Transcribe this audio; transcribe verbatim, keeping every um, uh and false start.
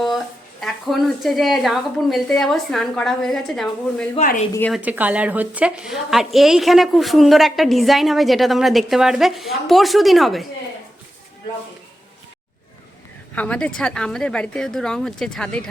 এখন হচ্ছে যে জামা কাপড় মেলতে যাবো, স্নান করা হয়ে গেছে, জামা কাপড় মেলবো। আর এইদিকে হচ্ছে কালার হচ্ছে, আর এইখানে খুব সুন্দর একটা ডিজাইন হবে যেটা তোমরা দেখতে পারবে, পরশু দিন হবে। আমাদের ছাদ, আমাদের বাড়িতে তো রং হচ্ছে ছাদে।